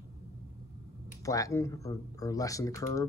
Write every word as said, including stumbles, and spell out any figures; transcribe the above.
Flatten or, or lessen the curve.